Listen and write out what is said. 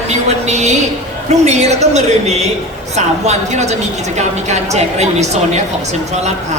มีวันนี้ พรุ่งนี้แล้วก็มะรืนนี้ 3 วันที่เราจะมีกิจกรรมมีการแจกอะไรอยู่ในโซนเนี้ยของเซ็นทรัลลาดพร้าว